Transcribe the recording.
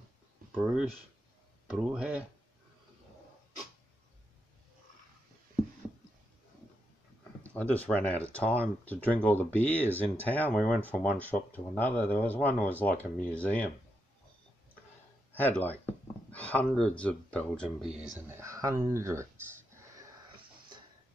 Bruges, Brugge. I just ran out of time to drink all the beers in town. We went from one shop to another. There was one that was like a museum. Had like hundreds of Belgian beers in there. Hundreds.